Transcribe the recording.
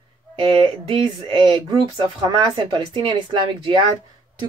these groups of Hamas and Palestinian Islamic Jihad to